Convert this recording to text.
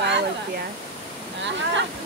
Va a golpear.